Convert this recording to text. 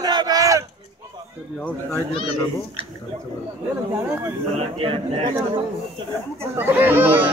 Off side le katabo.